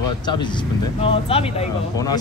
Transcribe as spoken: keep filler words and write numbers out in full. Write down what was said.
짭이지 싶은데. 어, 짭이다 이거. 어, 보나.